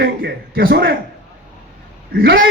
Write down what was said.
કહેશો ને? લડાઈ.